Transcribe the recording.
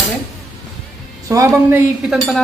So habang nahihigpitan pa